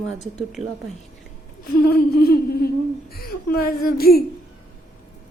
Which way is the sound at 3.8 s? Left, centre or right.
Left.